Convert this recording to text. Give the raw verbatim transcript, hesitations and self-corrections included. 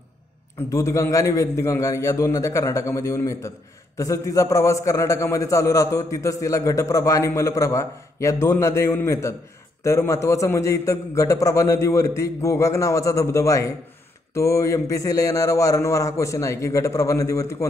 दूधगंगा आणि वेदगंगा या दोन नद्या कर्नाटकामध्ये येऊन मिळतात. तसंच तिचा प्रवास कर्नाटकामध्ये चालू राहतो, तिथंच तिला घटप्रभा आणि मलप्रभा या दोन नद्या येऊन मिळतात. तर महत्त्वाचं म्हणजे इथं घटप्रभा नदीवरती गोगाक नावाचा धबधबा आहे. तो M P S सीला येणारा वारंवार हा क्वेश्चन आहे की घटप्रभा नदीवरती कोण.